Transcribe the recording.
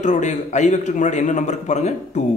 ஐ வெக்டருக்கு முன்னாடி என்ன நம்பருக்கு பாருங்க, 2.